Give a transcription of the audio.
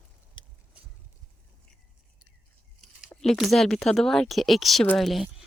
Öyle güzel bir tadı var ki ekşi böyle.